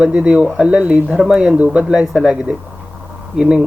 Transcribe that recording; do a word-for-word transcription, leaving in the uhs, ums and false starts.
ಬಂದಿದೆಯೋ ಅಲ್ಲಲ್ಲಿ ಧರ್ಮ ಎಂದು ಬದಲಾಯಿಸಲಾಗಿದೆ. ಇನ್.